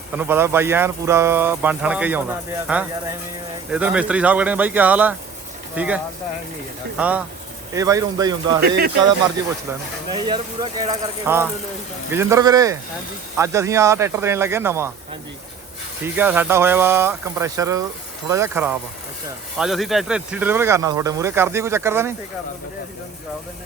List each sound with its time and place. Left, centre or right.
0.1 s speech: centre
8.6 s speech: right
10.1 s speech: centre
16.0 s speech: centre